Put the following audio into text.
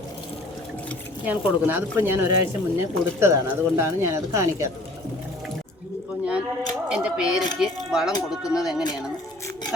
ഞാൻ കൊടുക്കുന്നത്. അതിപ്പോൾ ഞാൻ ഒരാഴ്ച മുന്നേ കൊടുത്തതാണ്, അതുകൊണ്ടാണ് ഞാനത് കാണിക്കാത്തത്. അപ്പോൾ ഞാൻ എന്റെ പേരയ്ക്ക് വളം കൊടുക്കുന്നത് എങ്ങനെയാണെന്ന്.